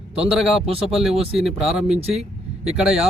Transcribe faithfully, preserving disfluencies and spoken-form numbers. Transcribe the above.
తొందరగా పూసపల్లి ఓసీని ప్రారంభించి ఇక్కడ.